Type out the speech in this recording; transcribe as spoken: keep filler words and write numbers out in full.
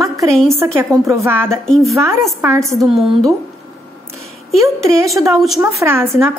Uma crença que é comprovada em várias partes do mundo. E o trecho da última frase, na